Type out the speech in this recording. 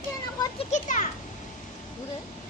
こっち来た。どれ？